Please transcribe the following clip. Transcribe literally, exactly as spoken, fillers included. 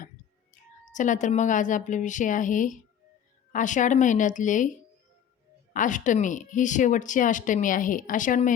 चला तर मग आज आपला विषय आहे आषाढ महिन्यातले अष्टमी. ही शेवटची अष्टमी आहे. आषाढ महिन्यात.